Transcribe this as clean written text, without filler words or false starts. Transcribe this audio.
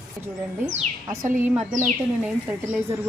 చూడండి, అసలు ఈ మధ్యలో అయితే నేను ఏం ఫెర్టిలైజర్.